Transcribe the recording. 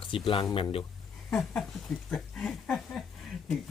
10ล่างแม่นอยู่ ถึก